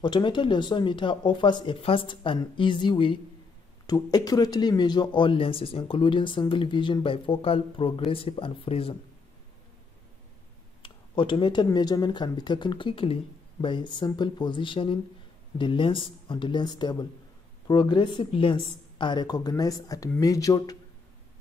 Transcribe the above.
Automated lensometer offers a fast and easy way to accurately measure all lenses, including single vision, bifocal, progressive, and prism. Automated measurement can be taken quickly by simple positioning the lens on the lens table. Progressive lenses are recognized at measured.